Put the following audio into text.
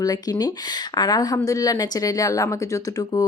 কিনি। আর আলহামদুলিল্লাহ ন্যাচারালি আল্লাহ আমাকে যতটুকু